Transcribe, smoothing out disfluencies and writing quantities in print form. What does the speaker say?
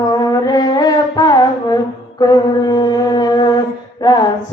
মোরে পাগল করে।